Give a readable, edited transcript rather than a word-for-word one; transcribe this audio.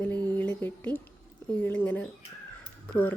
ഈള് കെട്ടി ഈളിങ്ങനെ.